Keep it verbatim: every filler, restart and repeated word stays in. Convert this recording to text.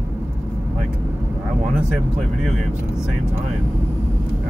Like, I want to stay up and play video games, but at the same time,